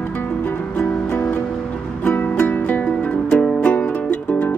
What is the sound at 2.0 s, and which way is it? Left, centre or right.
Music, left.